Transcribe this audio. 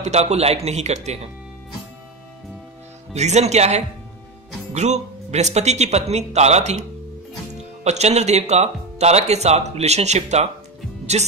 पिता को लाइक नहीं करते हैं। रीजन क्या है? गुरु बृहस्पति की पत्नी तारा थी और चंद्रदेव का तारा के साथ रिलेशनशिप था, जिस।